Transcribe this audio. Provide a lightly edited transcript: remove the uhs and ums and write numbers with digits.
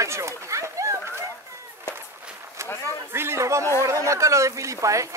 Fili, nos vamos guardando acá lo de Filipa, ¿eh?